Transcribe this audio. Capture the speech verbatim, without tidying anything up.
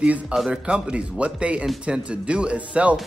These other companies. What they intend to do is sell.